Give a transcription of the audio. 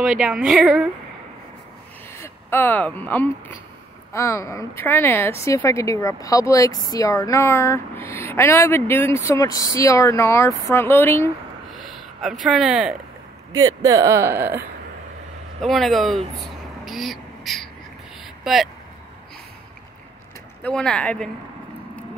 The way down there. I'm trying to see if I can do Republic, CRNR. I know I've been doing so much CRNR front loading. I'm trying to get the one that goes, but the one that I've been